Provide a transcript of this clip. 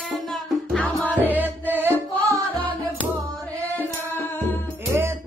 না, আমার এতে পরাণ ভরে না।